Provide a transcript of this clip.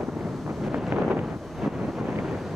(no speech)